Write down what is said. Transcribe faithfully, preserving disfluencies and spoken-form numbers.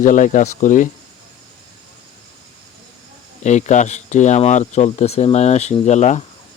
জেলায় কাজ করি। এই কাজটি আমার চলতেছে ময়মনসিংহ জেলা।